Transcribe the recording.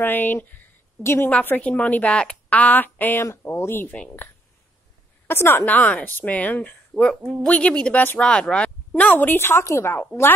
Train. Give me my freaking money back. I am leaving. That's not nice, man. We give you the best ride, right? No, what are you talking about?